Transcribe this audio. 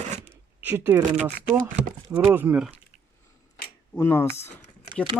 4 на 100. Розмір у нас 15.